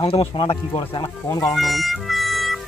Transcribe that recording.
এখন তো মোর সোনাটা কি করেছে, একনা ফোন করং তো মুই।